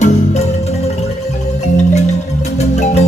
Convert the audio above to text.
(no speech)